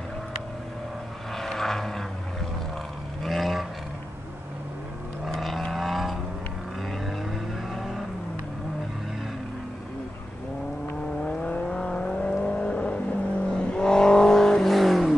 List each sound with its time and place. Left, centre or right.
1.3 s vehicle: centre
3.3 s roar: centre
5.2 s vehicle: centre
7.7 s vehicle: centre
11.2 s vehicle: left; by 15.1 s centre